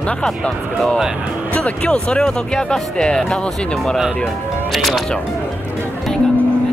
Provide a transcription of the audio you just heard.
なかったんですけど、ちょっと今日それを解き明かして楽しんでもらえるようにいきましょう。